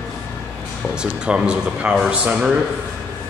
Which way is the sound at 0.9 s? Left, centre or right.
Centre.